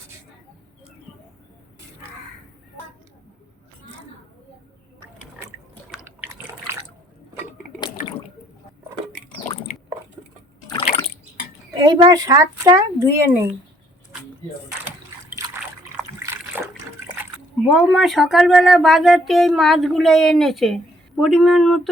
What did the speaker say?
এইবার শাকটা ধুয়ে নেই। বৌমা সকালবেলা বাজারতে এই মাছগুলো এনেছে। পরিমাণ মতো।